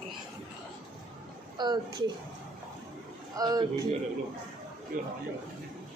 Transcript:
Okay. Okay.